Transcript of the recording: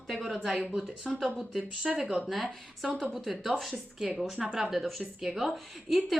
Tego rodzaju buty. Są to buty przewygodne, są to buty do wszystkiego, już naprawdę do wszystkiego i tym